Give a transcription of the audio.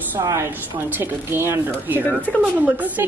Sorry, I just want to take a gander here. Take a little look. Let's take